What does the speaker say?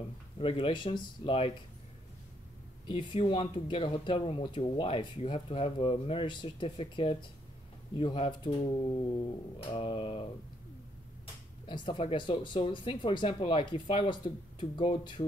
regulations, like if you want to get a hotel room with your wife, you have to have a marriage certificate, you have to and stuff like that. So think, for example, like if I was to go to